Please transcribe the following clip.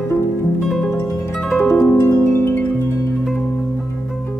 (no speech)